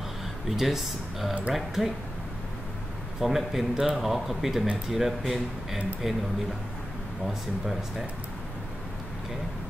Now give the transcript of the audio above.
We just right click, format painter, or copy the material paint and paint only lah. Or simple as that. Okay.